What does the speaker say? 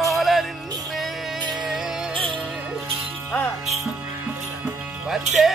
நின்று வந்தே.